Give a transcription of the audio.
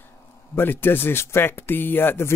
But it does affect the